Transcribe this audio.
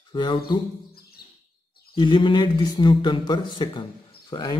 So we have to eliminate this Newton per second. So I